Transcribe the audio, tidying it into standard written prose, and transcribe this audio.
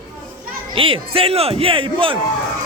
І сильно! Є, іпон!